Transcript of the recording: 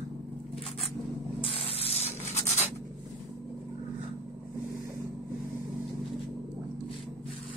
(no speech)